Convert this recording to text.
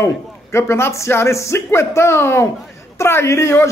Campeonato Cearense, cinquentão. Trairi hoje.